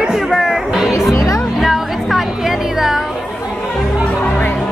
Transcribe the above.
YouTuber. Can you see though? No, it's cotton candy though. Wait.